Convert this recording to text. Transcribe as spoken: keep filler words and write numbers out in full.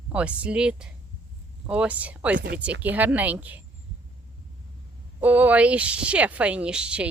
Ось слід. Ось, ось дивіться, які гарненькі. Ой, і ще файніші.